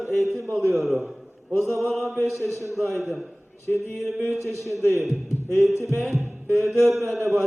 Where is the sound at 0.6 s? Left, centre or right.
Centre.